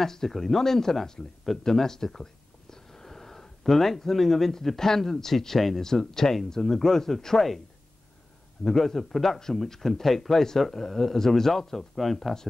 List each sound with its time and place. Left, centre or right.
0.0 s speech: centre
8.6 s speech: centre